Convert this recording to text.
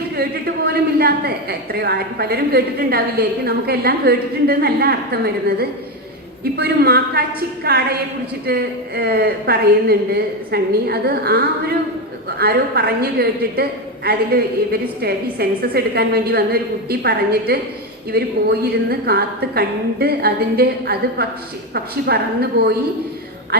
കേട്ടിട്ട് പോലും ഇല്ലാത്ത എത്രയോ ആരും പലരും കേട്ടിട്ടുണ്ടാവില്ലായിരിക്കും, നമുക്കെല്ലാം കേട്ടിട്ടുണ്ടെന്നല്ല അർത്ഥം വരുന്നത്. ഇപ്പൊ ഒരു മാക്കാച്ചിക്കാടയെ കുറിച്ചിട്ട് പറയുന്നുണ്ട് സണ്ണി. അത് ആ ഒരു ആരോ പറഞ്ഞു കേട്ടിട്ട് അതിൽ ഇവർ സ്റ്റഡി സെൻസസ് എടുക്കാൻ വേണ്ടി വന്ന ഒരു കുട്ടി പറഞ്ഞിട്ട് ഇവർ പോയിരുന്ന് കാത്ത് കണ്ട് അതിന്റെ അത് പക്ഷി പറന്നു പോയി.